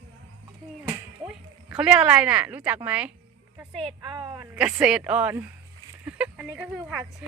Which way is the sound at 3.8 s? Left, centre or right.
Centre.